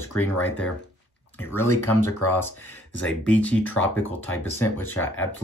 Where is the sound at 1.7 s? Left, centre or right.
Left.